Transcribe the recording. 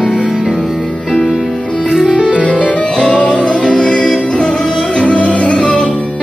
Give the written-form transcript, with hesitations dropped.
Ay.